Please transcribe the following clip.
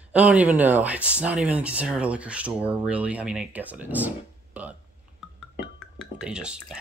I don't even know. It's not even considered a liquor store, really. I mean, I guess it is, but they just